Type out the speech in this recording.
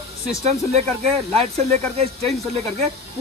System से लेकर के, लाइट से लेकर के, स्टेरिंग से लेकर के।